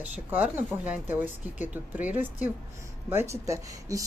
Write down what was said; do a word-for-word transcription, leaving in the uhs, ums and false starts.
Шикарно, погляньте, ось скільки тут приростів. Бачите? І